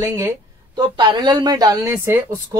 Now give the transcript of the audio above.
डालेंगे तो पैरेलल में डालने से उसको।